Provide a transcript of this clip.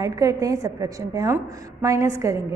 Add करते हैं, subtraction पे हम माइनस करेंगे।